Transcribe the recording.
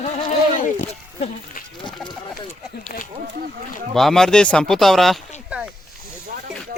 బామర్ది సంపుతావురా.